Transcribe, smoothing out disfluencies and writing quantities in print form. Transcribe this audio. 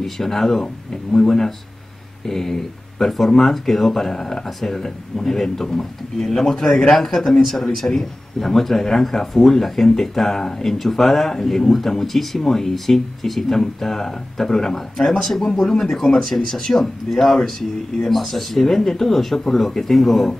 Acondicionado en muy buenas performance quedó para hacer un evento como este. Bien, ¿la muestra de granja también se realizaría? La muestra de granja full, la gente está enchufada, le gusta muchísimo y sí, está programada. Además hay buen volumen de comercialización de aves y demás. Allí. Se vende todo, yo por lo que tengo